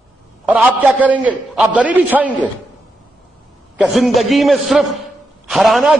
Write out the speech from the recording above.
और आप क्या करेंगे? आप दरी बिछाएंगे? क्या जिंदगी में सिर्फ हराना?